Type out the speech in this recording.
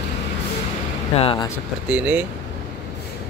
Nah, seperti ini.